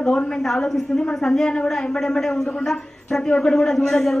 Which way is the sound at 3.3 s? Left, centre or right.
Centre.